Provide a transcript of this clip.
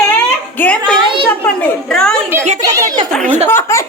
Game పేరు చెప్పండి. Drawing.